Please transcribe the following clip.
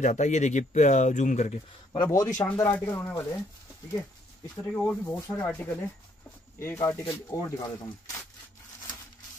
जाता है। ये देखिए जूम करके, मतलब बहुत ही शानदार आर्टिकल होने वाले हैं, ठीक है। इस तरह के और भी बहुत सारे आर्टिकल है, एक आर्टिकल और दिखा देता हूँ।